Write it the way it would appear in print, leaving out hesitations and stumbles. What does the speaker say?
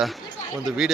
ಒಂದು ವಿಡಿಯೋ.